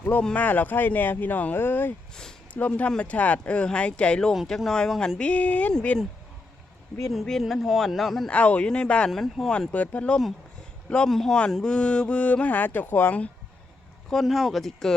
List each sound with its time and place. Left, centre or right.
0.2 s speech: left
2.5 s speech: left
7.1 s speech: centre
8.3 s speech: left
9.0 s speech: centre
9.5 s speech: left
11.1 s speech: centre; by 13.3 s left
14.1 s speech: centre